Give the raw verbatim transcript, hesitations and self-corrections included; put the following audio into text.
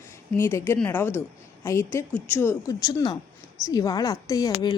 నీ దగ్గర నడవదు. అయితే కూర్చో కూర్చుందాం. ఇవాళ అత్తయ్య వీళ్ళ.